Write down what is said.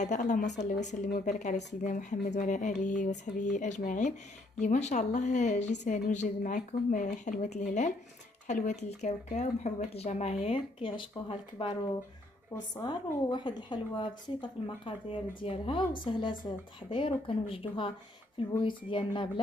اللهم صل وسلم وبارك على سيدنا محمد وعلى اله وصحبه أجمعين. اليوم ان شاء الله جيت نوجد معكم حلوة الهلال، حلوة الكاوكاو محبوبه الجماهير، كيعشقوها الكبار والصغار، وواحد الحلوة بسيطة في المقادير ديالها وسهلة التحضير، وكنوجدوها في البيوت ديالنا بلا.